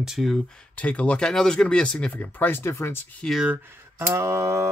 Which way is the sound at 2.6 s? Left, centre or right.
Left.